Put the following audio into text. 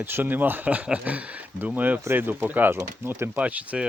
Що нема. Думаю, прийду, покажу. Ну, тим паче, це.